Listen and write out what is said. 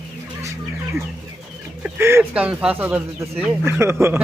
আজকে আমি 5000 দিতেছি।